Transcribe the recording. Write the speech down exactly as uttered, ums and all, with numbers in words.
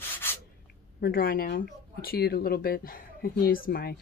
We're dry now. I cheated a little bit and used my